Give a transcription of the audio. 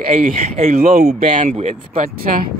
A low bandwidth, but